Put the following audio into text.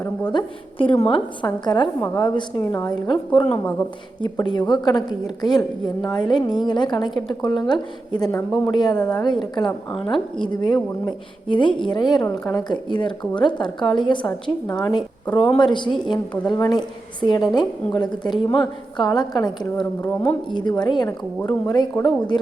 வரும்போது திருமால், சங்கரர், மகாவிஷ்ணுவின் ஆயுள்கள் பூர்ணமாகும். இப்படி யுகக்கணக்கு இருக்கையில் என் ஆயுளை நீங்களே கணக்கிட்டுக் கொள்ளுங்கள். இது நம்ப முடியாததாக இருக்கலாம், ஆனால் இதுவே உண்மை. இது இறையருள் கணக்கு. இதற்கு ஒரு தற்காலிக சாட்சி நானே. ரோமரிஷி என் புதல்வனே, சீடனே, உங்களுக்கு தெரியுமா, காலக்கணக்கில் வரும் ரோமம் இதுவரை எனக்கு ஒரு முறை கூட உதிர்.